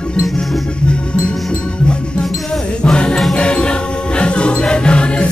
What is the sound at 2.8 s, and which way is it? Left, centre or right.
Music, centre.